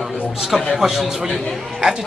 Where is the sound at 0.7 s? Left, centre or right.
Centre.